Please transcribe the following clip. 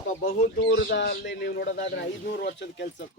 ಬಹುದೂರದಲ್ಲಿ ನೀವು ನೋಡೋದಾದ್ರೆ 500 ವರ್ಷದ ಕೆಲಸಕ್ಕೂ.